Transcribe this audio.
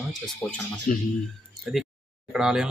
చేసుకోవచ్చు అనమాట. అది ఇక్కడ ఆలయం.